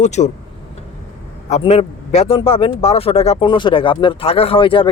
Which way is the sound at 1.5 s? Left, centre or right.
Left.